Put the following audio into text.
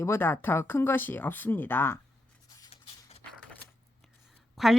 이보다 더 큰 것이 없습니다.